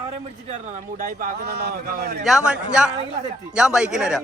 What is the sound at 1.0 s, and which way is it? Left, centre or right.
A man's voice, right.